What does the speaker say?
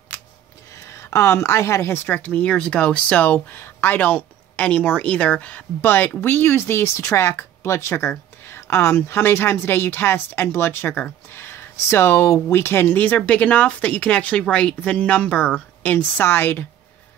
I had a hysterectomy years ago, so I don't anymore either. But we use these to track blood sugar. How many times a day you test and blood sugar. So these are big enough that you can actually write the number inside.